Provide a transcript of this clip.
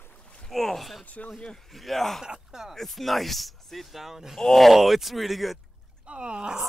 Oh. Have a chill here. Yeah, it's nice. Sit down. Oh, it's really good.